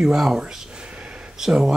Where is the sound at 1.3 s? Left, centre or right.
Centre.